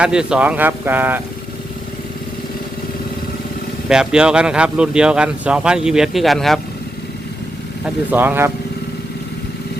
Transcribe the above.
คันที่สองครับกับ แบบเดียวกันครับ รุ่นเดียวกัน2021คือกันครับ คันที่สองครับ